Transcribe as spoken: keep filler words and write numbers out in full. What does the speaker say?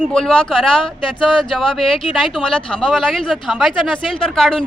बोलवा, करा. त्याचं जवाब हे आहे की नाही, तुम्हाला थांबावं लागेल, जर थांबायचं नसेल तर काढून.